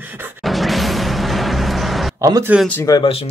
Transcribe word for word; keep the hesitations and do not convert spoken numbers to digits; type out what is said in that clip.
아무튼 지금까지 봐주신.